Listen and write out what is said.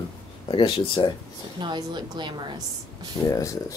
I guess I should say. So you can always look glamorous. Yes.